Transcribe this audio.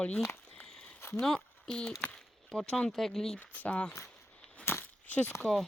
No i początek lipca wszystko.